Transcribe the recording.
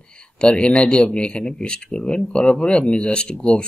তার এনআইডি আপনি এখানে পেস্ট করবেন। করার পরে আপনি জাস্ট গো।